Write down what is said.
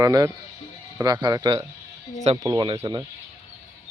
রাখার একটা স্যাম্পল বানাইছে না।